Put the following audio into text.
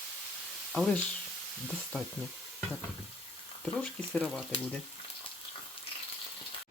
Але ж достатньо. Так, трошки сировате буде.